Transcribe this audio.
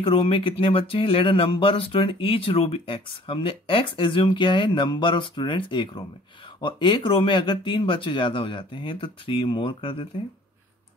रो में कितने बच्चे हैं, let a number of student each row be x। हमने x assume किया है number of students एक रो में, और एक रो में अगर 3 बच्चे ज्यादा हो जाते हैं तो 3 मोर कर देते हैं।